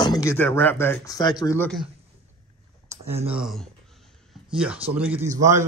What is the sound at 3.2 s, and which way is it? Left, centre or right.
Speech, centre.